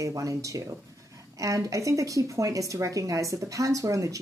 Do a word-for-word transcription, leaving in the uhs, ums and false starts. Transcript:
one and two. And I think the key point is to recognize that the patents were on the